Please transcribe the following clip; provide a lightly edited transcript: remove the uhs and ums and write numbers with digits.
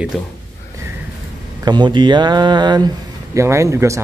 Itu. Kemudian yang lain juga sama.